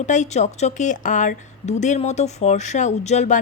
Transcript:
এতটাই চকচকে আর দুধের মতো ফর্সা উজ্জ্বল।